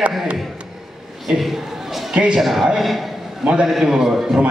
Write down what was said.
ए केही छैन है, मजाले त्यो।